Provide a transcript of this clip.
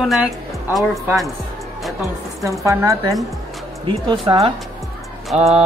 Connect our fans. Itong system fan natin dito sa